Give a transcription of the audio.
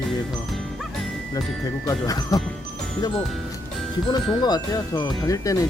위해서 이렇게 대구까지 와서. 근데 뭐 기분은 좋은 것 같아요. 저 다닐 때는.